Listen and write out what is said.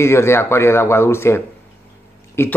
Vídeos de acuario de agua dulce y